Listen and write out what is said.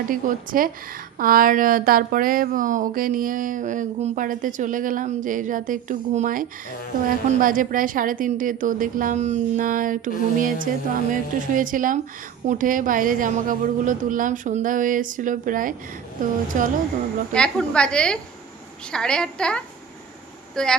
করছে। আর তারপরে ওকে নিয়ে ঘুম পাড়াতে চলে গেলাম যে যাতে একটু ঘুমায়। তো এখন বাজে প্রায় 3:30। তো দেখলাম না একটু ঘুমিয়েছে, তো আমিও একটু শুয়েছিলাম। উঠে বাইরে জামা কাপড়গুলো তুললাম, সন্ধ্যা হয়ে এসেছিলো প্রায়। তো চলো তোমরা ব্লগটা। এখন বাজে 8:30। তো।